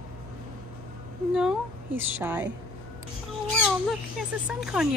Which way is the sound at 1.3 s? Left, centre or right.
Centre.